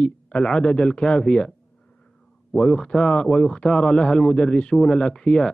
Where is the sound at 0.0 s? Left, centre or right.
Centre.